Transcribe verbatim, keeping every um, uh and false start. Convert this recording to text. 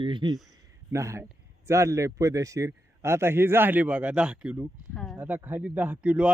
नाही, चाललंय पदशीर. आता हे झाले बघा दहा किलो. हा. आता खाली दहा किलो.